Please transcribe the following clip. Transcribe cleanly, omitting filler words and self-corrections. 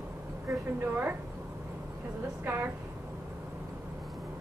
Gryffindor, because of the scarf.